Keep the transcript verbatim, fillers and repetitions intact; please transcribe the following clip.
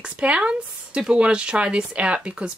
Pounds. Super wanted to try this out because